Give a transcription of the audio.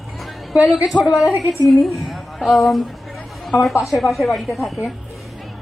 Well, ওকে ছোটবেলা থেকে চিনি, আমার পাশের পাশের বাড়িতে থাকে।